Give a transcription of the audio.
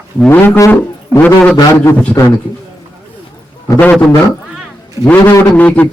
మీకు ఏదో ఒక దారి చూపించడానికి, అర్థమవుతుందా? ఏదో ఒకటి మీకు.